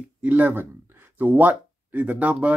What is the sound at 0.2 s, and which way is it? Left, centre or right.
Speech, right.